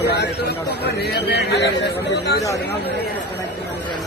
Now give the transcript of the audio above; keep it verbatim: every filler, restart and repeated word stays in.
கொண்டாடப்படுகிறது. வந்து நீராடினால் மோட்சம் கிடைக்கும் என்ற.